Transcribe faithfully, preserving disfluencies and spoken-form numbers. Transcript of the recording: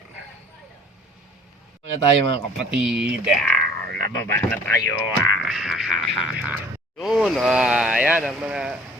Na tayo, mga kapatid. Ah, nababa na tayo. Ah, Yun, ah, ayan ang mga.